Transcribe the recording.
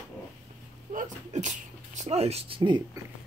It's nice. It's neat.